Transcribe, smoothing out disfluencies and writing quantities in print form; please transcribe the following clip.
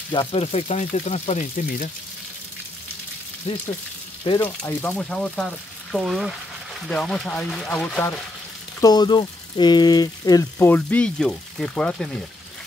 Ya perfectamente transparente, mira. Listo. Pero ahí vamos a botar todo, le vamos a botar todo el polvillo que pueda tener.